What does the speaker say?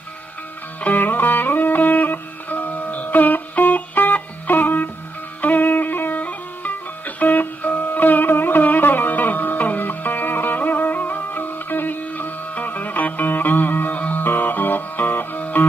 (no speech)